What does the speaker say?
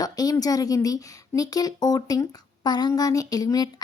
ఏం జరిగింది? నిఖిల్ ఓటింగ్ పరంగానే ఎలిమినేట్.